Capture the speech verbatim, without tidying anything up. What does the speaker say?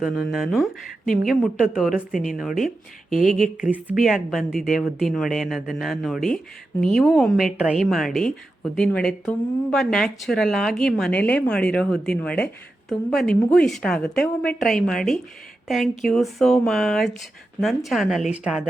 ನಾನು ನಿಮಗೆ ಮುಟ್ಟು ತೋರಿಸ್ತೀನಿ ನೋಡಿ, ಹೇಗೆ ಕ್ರಿಸ್ಪಿಯಾಗಿ ಬಂದಿದೆ ಉದ್ದಿನ ವಡೆ ಅನ್ನೋದನ್ನು ನೋಡಿ. ನೀವು ಒಮ್ಮೆ ಟ್ರೈ ಮಾಡಿ. ಉದ್ದಿನ ವಡೆ ತುಂಬ ನ್ಯಾಚುರಲ್ ಆಗಿ ಮನೇಲೇ ಮಾಡಿರೋ ಉದ್ದಿನ ವಡೆ ತುಂಬ ನಿಮಗೂ ಇಷ್ಟ ಆಗುತ್ತೆ. ಒಮ್ಮೆ ಟ್ರೈ ಮಾಡಿ. Thank you so much. ನನ್ನ ಚಾನಲ್ ಇಷ್ಟ ಆದ.